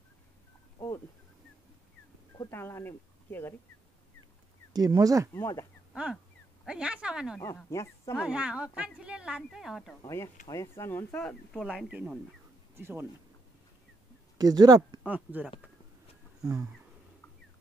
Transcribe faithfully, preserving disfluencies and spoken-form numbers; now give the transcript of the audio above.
ओ खुट्टा लाने के गरी? के मोजा? मोजा। अँ यहाँसम्म हुन्छ। यहाँसम्म। यहाँ कान्छीले लान्थे अटो। यहाँ यहाँसम्म हुन्छ, टोलायो भने केही हुन्न, चिसो हुन्न। के जुराब? अँ जुराब। अँ।